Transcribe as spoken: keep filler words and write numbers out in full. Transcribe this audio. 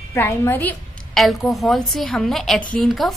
Primary alcohol से हमने ethylene का।